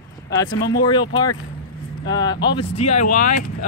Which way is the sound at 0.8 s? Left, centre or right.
Centre.